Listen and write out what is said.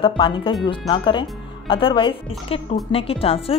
पानी का यूज़ ना करें, अदरवाइज़ इसके टूटने के चांसेस।